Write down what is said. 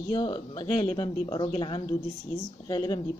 غالبا بيبقى راجل عنده disease، غالبا بيبقى.